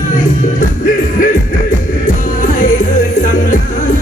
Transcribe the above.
ไอ้เอิ้นสั่งลา